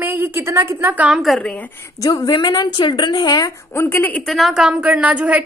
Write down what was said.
में ये कितना कितना काम कर रहे हैं। जो women and children हैं उनके लिए इतना काम करना जो है।